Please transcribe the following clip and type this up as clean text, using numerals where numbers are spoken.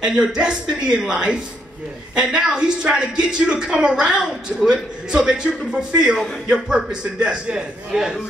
And your destiny in life. And now he's trying to get you to come around to it so that you can fulfill your purpose and destiny. Yes.